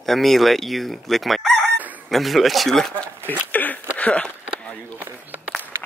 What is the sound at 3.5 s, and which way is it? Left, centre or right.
Speech, left.